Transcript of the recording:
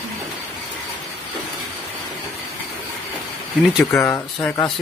Ini juga saya kasih.